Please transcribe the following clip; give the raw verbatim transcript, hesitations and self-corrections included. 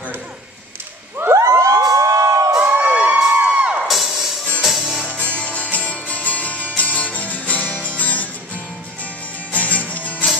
Heard it.